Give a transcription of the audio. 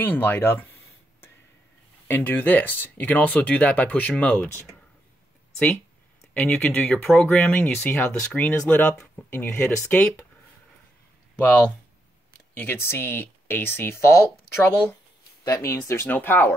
Light up and do this. You can also do that by pushing modes. See? And you can do your programming. You see how the screen is lit up and you hit escape. Well, you could see AC fault trouble. That means there's no power.